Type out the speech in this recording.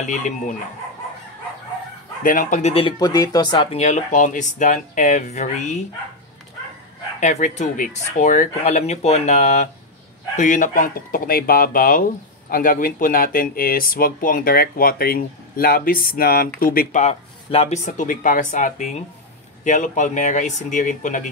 Malilim muna. Then, ang pagdidilig po dito sa ating yellow palm is done every 2 weeks. Or kung alam nyo po na tuyo na po ang tuktok na ibabaw, ang gagawin po natin is wag po ang direct watering, labis na tubig para sa ating yellow palmera is hindi rin po nagiging